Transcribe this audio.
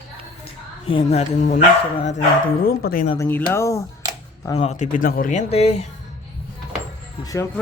Yan natin muna. Sara natin ating room. Patayin natin ilaw para makatipid ng kuryente. Siyempre.